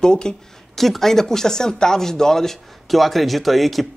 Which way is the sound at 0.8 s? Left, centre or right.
Centre.